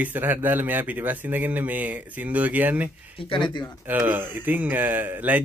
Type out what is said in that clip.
ඉස්සරහට දාලා මෙයා පිටිපස්සේ ඉඳගෙන මේ සින්දුව කියන්නේ. ටික නැති වුණා. ඔව්, ඉතින්.